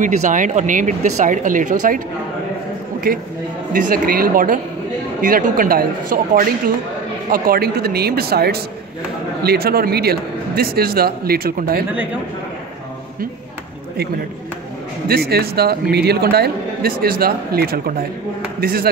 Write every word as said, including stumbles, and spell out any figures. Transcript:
We designed or named it this side a lateral side. Okay, this is a cranial border. These are two condyles. So according to according to the named sides, lateral or medial, this is the lateral condyle. Hmm? Ek minute. This is the medial condyle. This is the lateral condyle. This is the